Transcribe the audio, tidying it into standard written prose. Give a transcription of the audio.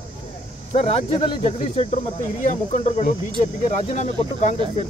Sir, ರಾಜ್ಯದಲ್ಲಿ ಜಗದೀಶ್ ಶೆಟ್ಟರ್ ಮತ್ತು ಹಿರಿಯ ಮುಖಂಡರುಗಳು ಬಿಜೆಪಿಗೆ ರಾಜೀನಾಮೆ ಕೊಟ್ಟು ಕಾಂಗ್ರೆಸ್.